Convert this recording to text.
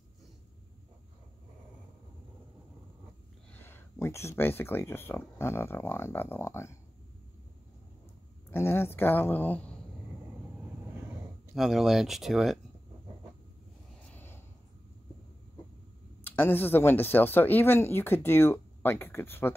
Which is basically just another line by the line. And then it's got a little another ledge to it. And this is the windowsill. So even you could do, like you could split